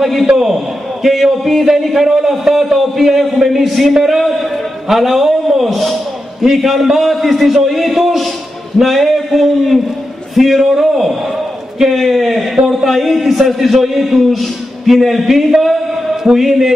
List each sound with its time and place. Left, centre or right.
0.0 s a man's voice: centre